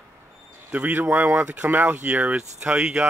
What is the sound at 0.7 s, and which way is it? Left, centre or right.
Speech, right.